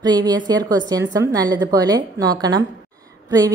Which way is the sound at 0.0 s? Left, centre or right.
Centre.